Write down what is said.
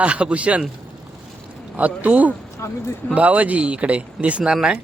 भूषण, तू भावजी इकडे दिसणार नाही.